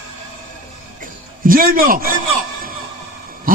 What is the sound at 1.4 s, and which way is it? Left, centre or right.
Speech, right.